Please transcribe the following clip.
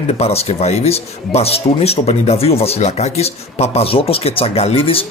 Παρασκευαίδης, Μπαστούνης, στο 52 Βασιλακάκης, Παπαζώτος και Τσαγκαλίδης.